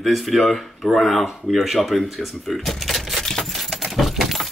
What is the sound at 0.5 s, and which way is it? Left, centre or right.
Speech, centre.